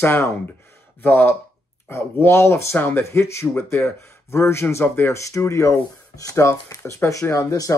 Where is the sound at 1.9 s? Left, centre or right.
Left.